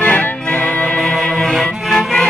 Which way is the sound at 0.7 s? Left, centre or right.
Centre.